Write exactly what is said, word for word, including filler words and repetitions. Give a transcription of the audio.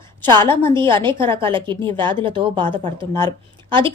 చాలా మంది అనేక రకాల కిడ్నీ వ్యాధులతో బాధపడుతున్నారు. అధిక.